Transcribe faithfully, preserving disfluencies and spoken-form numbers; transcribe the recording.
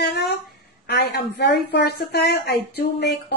Channel. I am very versatile. I do make